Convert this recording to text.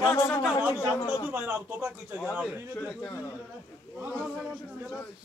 Abi yanında durmayın abi, toprak göçecek abi. Şöyle kenara.